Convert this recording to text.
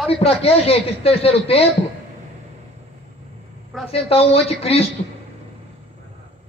Sabe para quê, gente, esse terceiro templo? Para sentar um anticristo.